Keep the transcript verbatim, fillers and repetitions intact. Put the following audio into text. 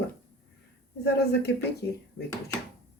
І зараз закипить, і виключу.